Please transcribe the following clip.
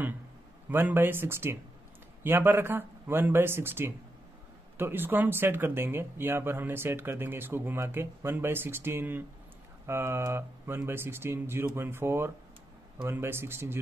1/16 यहाँ पर रखा 1/16, तो इसको हम सेट कर देंगे। यहाँ पर हमने सेट कर देंगे इसको घुमा के 1/16, 1/16 0.4, 1/16।